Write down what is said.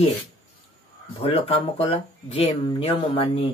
ଭଲ କାମ କଲା, ଯିଏ ନିୟମ ମାନି।